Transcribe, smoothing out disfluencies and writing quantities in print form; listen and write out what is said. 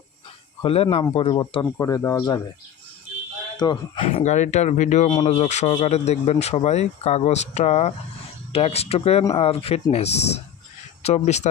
হলে নাম পরিবর্তন করে দেওয়া যাবে। তো গাড়িটার ভিডিও মনোযোগ সহকারে দেখবেন সবাই। কাগজটা ট্যাক্স টোকেন আর ফিটনেস 24।